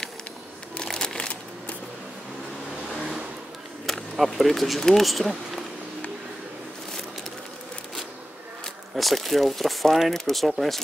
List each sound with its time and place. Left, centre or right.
0.8 s a sound: centre
2.9 s vehicle: centre
3.8 s speech: centre
8.9 s speech: centre